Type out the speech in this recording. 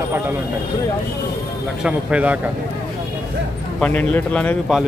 పడ్డలు ఉంటాయి. 1,30,000 దాకా. 12 లీటర్లు అనేది పాలు.